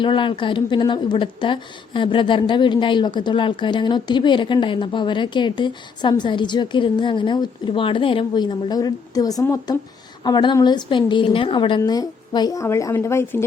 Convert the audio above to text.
ആൾക്കാരും പിന്നെ ഇവിടുത്തെ ബ്രദറിന്റെ വീടിന്റെ അയൽവക്കത്തുള്ള ആൾക്കാർ, അങ്ങനെ ഒത്തിരി പേരൊക്കെ ഉണ്ടായിരുന്നു. അപ്പോൾ അവരൊക്കെ ആയിട്ട് സംസാരിച്ചുമൊക്കെ ഇരുന്ന് അങ്ങനെ ഒരുപാട് നേരം പോയി. നമ്മളുടെ ഒരു ദിവസം മൊത്തം അവിടെ നമ്മൾ സ്പെൻഡ് ചെയ്തു. പിന്നെ അവിടെ നിന്ന് അവന്റെ വൈഫിന്റെ.